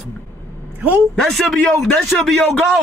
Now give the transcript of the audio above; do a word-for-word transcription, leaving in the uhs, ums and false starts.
Who? That should be your that should be your goal.